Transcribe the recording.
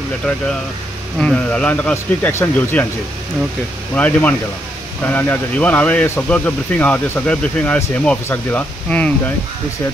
Letter धाडला आनी ताका स्ट्रिक्ट एक्शन घेवची हांचेर म्हणून हांवें डिमांड केला. आनी इवन हांवें हे सगळो जो ब्रिफींग आहा ते सगळें ब्रिफींग हांवें सीएमओ ऑफिसाक दिलां.